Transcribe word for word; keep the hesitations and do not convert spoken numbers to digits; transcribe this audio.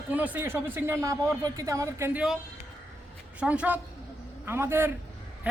কোনো সবুজ সিগন্যাল না পাওয়ার প্রেক্ষিতে আমাদের কেন্দ্রীয় সংসদ আমাদের।